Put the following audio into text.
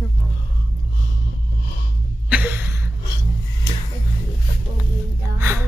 If you down.